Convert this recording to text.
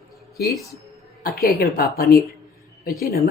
Cheese Akshayakalpa பன்னீர் வச்சு நம்ம.